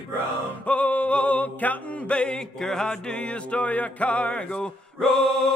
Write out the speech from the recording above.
Brown. Oh, Captain Baker, how do you store your cargo? Row.